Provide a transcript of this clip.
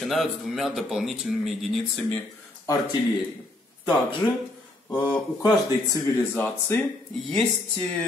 Начинают с двумя дополнительными единицами артиллерии. Также у каждой цивилизации есть